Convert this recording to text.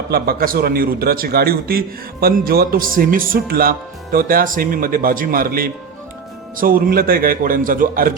आपला बकासूर आणि रुद्राची गाडी होती, पण जेव्हा तो सेमी सुटला तेव्हा त्या सेमीमध्ये बाजी मारली. सो उर्मिलाताई गायकवाड यांचा जो अर्जुन.